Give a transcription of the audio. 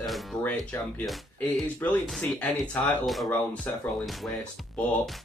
A great champion. It is brilliant to see any title around Seth Rollins' waist, but